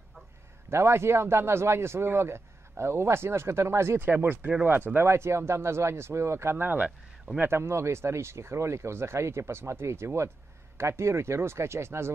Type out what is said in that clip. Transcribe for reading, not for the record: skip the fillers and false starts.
Давайте я вам дам название своего... У вас немножко тормозит, я может прерваться. Давайте я вам дам название своего канала. У меня там много исторических роликов. Заходите, посмотрите. Вот, копируйте, русская часть названия.